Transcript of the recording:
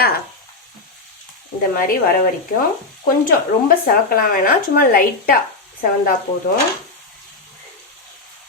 இந்த மாதிரி வர வரைக்கும் கொஞ்சம் ரொம்ப செவக்கலாம் வேணாம், சும்மா லைட்டாக செவந்தா போதும்.